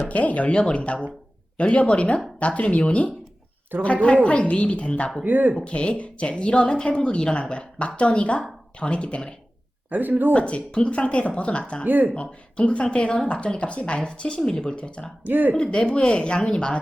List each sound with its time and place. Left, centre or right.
0.1 s a woman's voice: left
5.2 s speech: right
5.5 s a woman's voice: left
9.9 s speech: right
10.3 s a woman's voice: left
11.9 s speech: right
12.1 s a woman's voice: left
15.2 s speech: right
15.5 s a woman's voice: centre